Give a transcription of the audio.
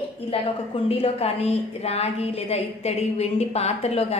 ఇలాగ ఒక కుండీలో కానీ రాగి లేదా ఇత్తడి వెండి పాత్రలో కానీ.